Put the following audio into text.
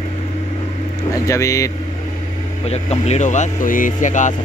जब ये project complete होगा तो ये एशिया का।